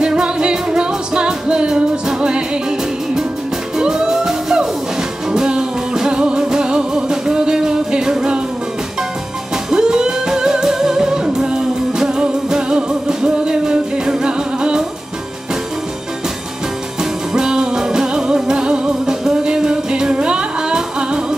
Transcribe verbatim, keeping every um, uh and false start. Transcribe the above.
Roll, he rolls my blues away. Ooh, roll, roll, roll, the boogie woogie roll. Ooh, roll, roll, roll, the boogie woogie roll. Roll, roll, roll, the boogie woogie roll.